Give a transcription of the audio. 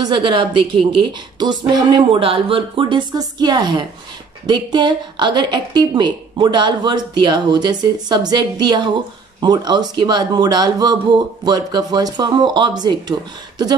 अगर आप देखेंगे तो उसमें हमने मोडाल वर्ब को डिस्कस किया है। देखते हैं, अगर एक्टिव में मोडाल वर्ब दिया हो, जैसे सब्जेक्ट दिया हो और उसके बाद मोडाल वर्ब हो, वर्ब का फर्स्ट फॉर्म हो, ऑब्जेक्ट हो, तो जब